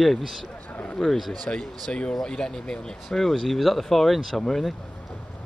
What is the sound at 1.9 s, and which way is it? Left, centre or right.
Speech, left.